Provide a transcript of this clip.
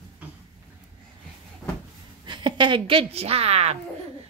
Good job.